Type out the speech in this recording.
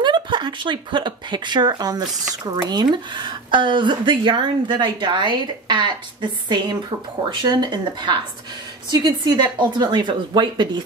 I'm gonna actually put a picture on the screen of the yarn that I dyed at the same proportion in the past. So you can see that ultimately if it was white beneath